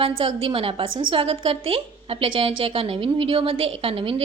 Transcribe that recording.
सर्वांचं अगदी मनापासून स्वागत करते आपल्या चॅनलच्या एका नवीन व्हिडिओमध्ये, एका नवीन.